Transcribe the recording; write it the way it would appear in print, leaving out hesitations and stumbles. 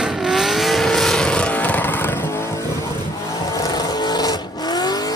(no speech)